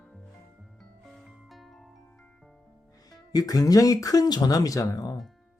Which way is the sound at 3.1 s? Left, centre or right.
Left.